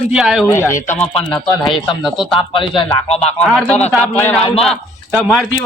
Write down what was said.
આવ્યો હું યાર. હેતમાં પણ નતો ને, હેતમ નતો તાપ પડી છે, લાકડો બાકડો નતો રસ્તા હાર તો હું તાપ લઈને આવું પડે વાળમાં. તમારથી.